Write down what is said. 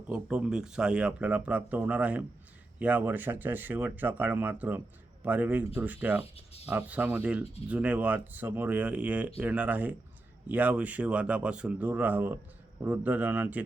कौटुंबिक सहाय्य आपल्याला प्राप्त होणार आहे. या वर्षाच्या शेवटचा काळ मात्र पारिवारिकदृष्ट्या आपसामधील जुने वाद समोर येणार आहे. याविषयी वादापासून दूर राहावं. वृद्धजनांची.